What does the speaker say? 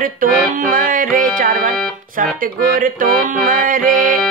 तुमरे, चार बार। सतगुर तुमरे।